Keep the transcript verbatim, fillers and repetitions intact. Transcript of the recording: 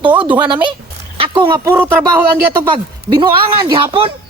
To, duha na mi. Ako nga puro trabaho ang giatupag. Binuangan gihapon.